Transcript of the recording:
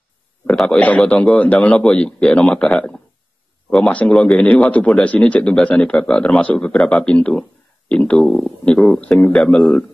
Bertakoki tonggo-tonggo ndamel napa iki? Ya omah bahak. Rumah sing kula nggih ini waktu pondasi ini cek tumbasane bapak, termasuk beberapa pintu. Pintu niku sing damel.